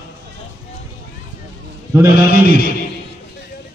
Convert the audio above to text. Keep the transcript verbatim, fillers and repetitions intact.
ᱱᱚᱰᱮ ᱨᱟᱱᱤ।